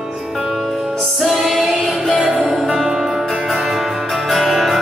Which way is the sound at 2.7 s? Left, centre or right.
Centre.